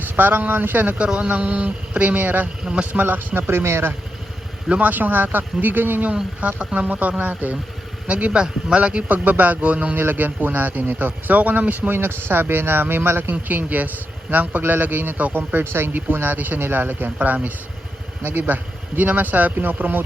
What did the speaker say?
Parang ano siya, nagkaroon ng primera, mas malakas na primera. Lumakas yung hatak. Hindi ganyan yung hatak ng motor natin. Nag-iba, malaki pagbabago nung nilagyan po natin ito. So ako na mismo yung nagsasabi na may malaking changes ng paglalagay nito compared sa hindi po natin siya nilalagyan. Promise. Nag-iba. Hindi naman sa pinopromote.